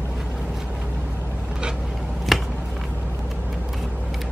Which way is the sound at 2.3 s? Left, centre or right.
Centre.